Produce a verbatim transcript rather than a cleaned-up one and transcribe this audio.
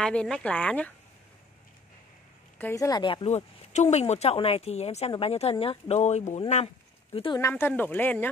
Hai bên nách lá nhá. Cây rất là đẹp luôn. Trung bình một chậu này thì em xem được bao nhiêu thân nhá. Đôi bốn năm. Cứ từ năm thân đổ lên nhá.